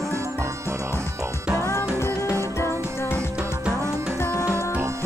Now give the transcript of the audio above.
Dum diddly dum dum dum dum.